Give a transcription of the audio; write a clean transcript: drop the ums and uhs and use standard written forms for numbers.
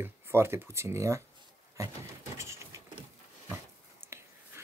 Foarte puțin din ea. Hai.